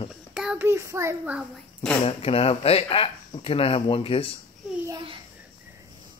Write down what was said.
That'll be fine, Mama. Can I have one kiss? Yeah.